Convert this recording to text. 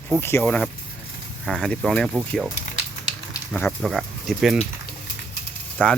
ภูเขียวนะครับ 52 แดงภูเขียวนะครับ แล้วก็ที่เป็น ตา